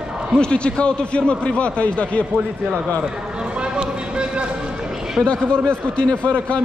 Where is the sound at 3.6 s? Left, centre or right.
Right.